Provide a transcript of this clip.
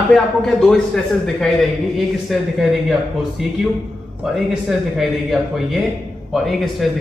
यहाँ पे आपको क्या दो स्ट्रेसेस दिखाई देंगी, एक स्ट्रेस दिखाई देगी आपको CQ और एक स्ट्रेस दिखाई देगी आपको ये, और एक स्ट्रेस।